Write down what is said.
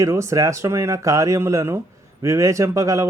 మీరు శ్రేష్టమైన కార్యములను వివేచింపగల.